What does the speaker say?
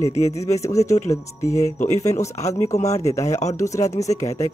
लेती है, जिस वजह से उसे चोट लगती है। तो इफेन उस आदमी को मार देता है और दूसरे आदमी से कहता है।